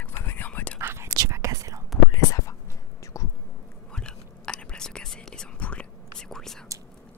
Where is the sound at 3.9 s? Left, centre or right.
Centre.